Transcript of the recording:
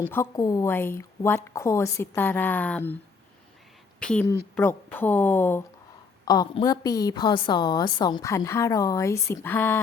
พ่อกวย วัดโฆสิตาราม พิมพ์ปรกโพ ออกเมื่อปีพ.ศ. 2515